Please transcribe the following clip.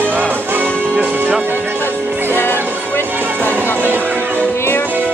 Wow. You can do some shopping, can't you? Because it's winter time, not many people here.